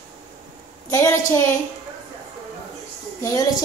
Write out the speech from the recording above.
Ya yo le eché.